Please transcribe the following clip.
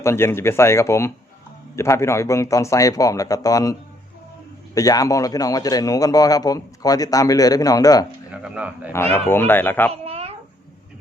ตอนเย็นจะไปใส่ครับผม จะพาพี่น้องไปเบิ่งตอนใส่พร้อมแล้วก็ตอน ไปยามพร้อมแล้วพี่น้องว่าจะได้หนูกันบ่ครับผมคอยติดตามไปเรื่อยเด้อพี่น้องเด้อ นะครับเนาะได้ ครับผมได้แล้วครับ แล้ว